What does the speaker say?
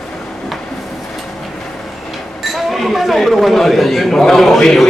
Ma numero quando è?